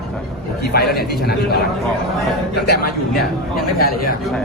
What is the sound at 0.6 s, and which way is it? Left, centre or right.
Speech, left.